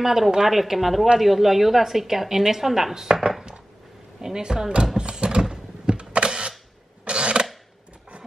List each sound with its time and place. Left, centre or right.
0.0 s a woman's voice: centre
4.9 s camera: right
7.1 s a sound: right